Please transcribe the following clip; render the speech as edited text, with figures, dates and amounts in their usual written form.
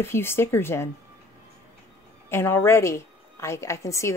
A few stickers in, and already I can see